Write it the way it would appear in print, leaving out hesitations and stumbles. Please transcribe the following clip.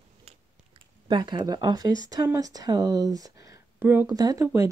Back at the office, Thomas tells Brooke that the wedding